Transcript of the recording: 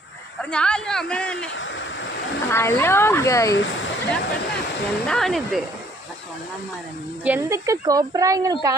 Hello guys, എന്താണിത്? എന്തൊക്കെ കോപ്രായങ്ങൾ.